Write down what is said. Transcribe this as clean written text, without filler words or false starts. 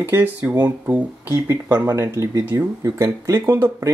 In case you want to keep it permanently with you, you can click on the print.